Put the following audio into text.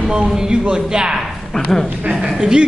Pneumonia, you gonna die. If you